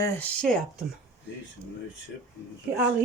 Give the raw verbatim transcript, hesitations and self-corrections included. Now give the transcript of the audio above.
Şey yaptım. Neyse bunu hiç yap. Bir alayım.